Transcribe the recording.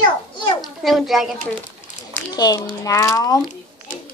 Ew. No dragon fruit. Okay, now.